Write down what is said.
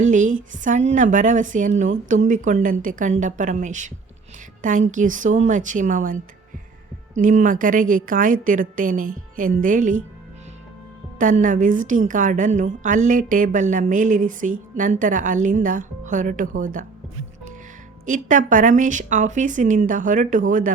ಅಲ್ಲಿ ಸಣ್ಣ ಭರವಸೆಯನ್ನು ತುಂಬಿಕೊಂಡಂತೆ ಕಂಡ Paramesh, "Thank you so much Himavant, ನಿಮ್ಮ ಕರೆಗೆ ಕಾಯುತ್ತಿರುತ್ತೇನೆ" ಎಂದೇಳಿ ತನ್ನ ವಿಸಿಟಿಂಗ್ ಕಾರ್ಡನ್ನು ಅಲ್ಲೇ ಟೇಬಲ್ನ ಮೇಲಿರಿಸಿ ನಂತರ ಅಲ್ಲಿಂದ ಹೊರಟು ಹೋದ. ಇತ್ತ ಪರಮೇಶ್ ಆಫೀಸಿನಿಂದ ಹೊರಟು ಹೋದ.